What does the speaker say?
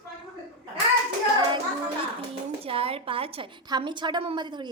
1 2 3 4 5 6। ঠাম্মি 6টা মোমবাতি ধরিয়ে।